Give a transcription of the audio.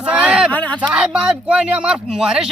સાહેબ, સાહેબ, બાહેબ કોઈ નહીં, અમાર મોરે.